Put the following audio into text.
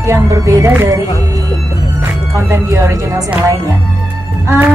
Yang berbeda dari konten The Originals yang lainnya.